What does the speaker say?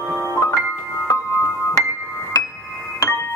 (no speech)